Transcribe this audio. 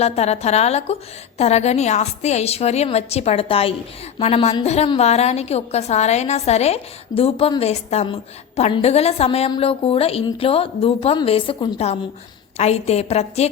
తరతరాలకు తరగని ఆస్తి ఐశ్వర్యం వచ్చి పడతాయి. మనమందరం వారానికి ఒక్కసారైనా సరే ధూపం వేస్తాము. పండుగల సమయంలో కూడా ఇంట్లో ధూపం వేసుకుంటాము. అయితే ప్రత్యేక.